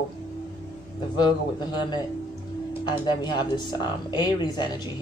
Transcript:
The Virgo with the Hermit. And then we have this Aries energy.